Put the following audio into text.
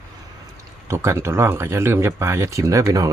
ตัวกันตัวร่องก็อย่าลืมอย่าปาอย่าถิ่มเด้อพี่น้อง